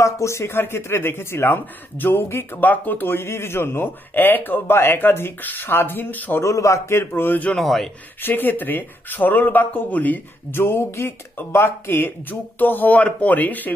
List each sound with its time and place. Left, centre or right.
0.0 s speech: left
6.4 s speech: left
7.5 s a man's voice: centre
8.2 s speech: left